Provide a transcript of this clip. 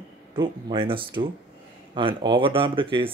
to -2, and overdamped case